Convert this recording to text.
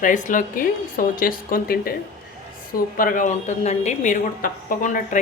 రైస్లోకి సర్వ్ చేసుకొని తింటే సూపర్గా ఉంటుందండి. మీరు కూడా తప్పకుండా ట్రై.